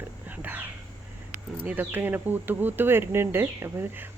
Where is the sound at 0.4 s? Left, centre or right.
Right.